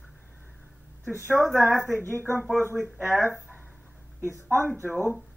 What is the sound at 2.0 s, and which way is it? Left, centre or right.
Speech, left.